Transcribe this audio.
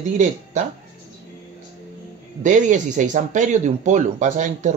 Directa de 16 amperios de un polo. Vas a